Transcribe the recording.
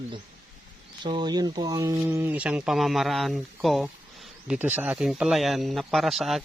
So yun po ang isang pamamaraan ko dito sa aking palayan na para sa